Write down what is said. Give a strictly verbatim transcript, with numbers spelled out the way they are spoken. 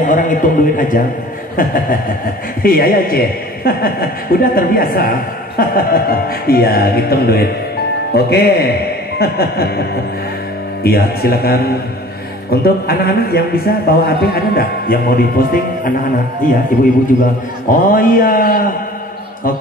Orang hitung duit aja. Iya ya, C. Udah terbiasa. Iya, hitung duit. Oke. Iya, silakan. Untuk anak-anak yang bisa bawa H P ada enggak? Yang mau diposting anak-anak? Iya, ibu-ibu juga. Oh iya.